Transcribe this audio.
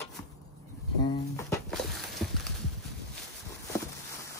Okay.